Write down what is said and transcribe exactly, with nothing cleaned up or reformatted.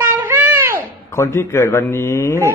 ให้ คนที่เกิดวันนี้